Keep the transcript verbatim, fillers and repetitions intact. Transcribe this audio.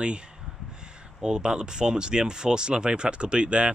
All about the performance of the M four, still a very practical boot there.